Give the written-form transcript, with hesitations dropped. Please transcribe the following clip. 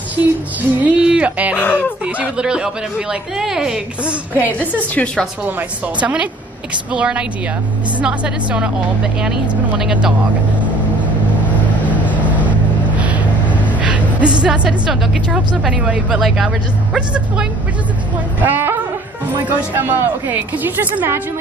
GG. Annie needs these. She would literally open and be like, thanks. Okay, this is too stressful in my soul. So I'm gonna explore an idea. This is not set in stone at all, but Annie has been wanting a dog. This is not set in stone. Don't get your hopes up anybody, but like, we're just exploring. We're just exploring. Oh my gosh, Emma. Okay, could you just imagine?